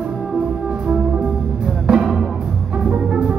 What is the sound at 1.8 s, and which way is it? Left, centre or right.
Music, centre.